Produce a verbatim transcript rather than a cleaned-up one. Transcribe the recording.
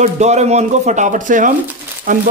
तो डोरेमोन को फटाफट से हम।